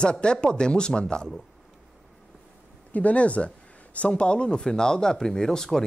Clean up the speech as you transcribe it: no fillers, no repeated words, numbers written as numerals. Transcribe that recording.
Até podemos mandá-lo. Que beleza! São Paulo, no final da primeira aos Coríntios,